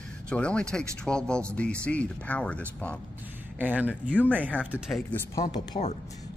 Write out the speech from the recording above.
So it only takes 12 volts DC to power this pump. And you may have to take this pump apart.